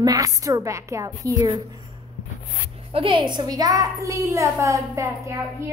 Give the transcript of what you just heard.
Master back out here. Okay, so we got Leela Bug back out here.